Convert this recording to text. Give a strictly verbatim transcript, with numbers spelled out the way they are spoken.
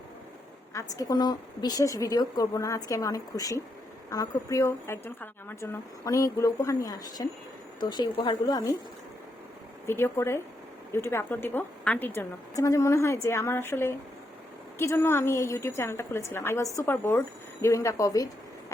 আজকে কোনো বিশেষ ভিডিও করব না। আজকে আমি অনেক খুশি। আমার খুব প্রিয় একজন খালা আমার জন্য অনেকগুলো উপহার নিয়ে আসছেন। তো সেই উপহারগুলো আমি ভিডিও করে ইউটিউবে আপলোড দিব আন্টির জন্য। মাঝে মাঝে মনে হয় যে আমার আসলে কি জন্য আমি এই ইউটিউব চ্যানেলটা খুলেছিলাম। I was super bored during the Covid.